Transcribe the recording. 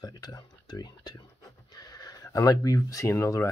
Vector 3, 2. And like we've seen in other